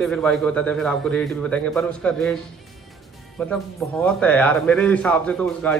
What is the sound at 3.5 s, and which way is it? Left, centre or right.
Speech, centre.